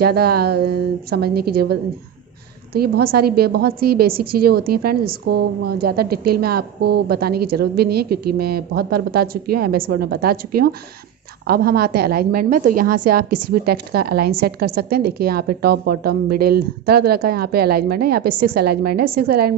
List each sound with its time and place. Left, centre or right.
0.0 s a woman's voice: right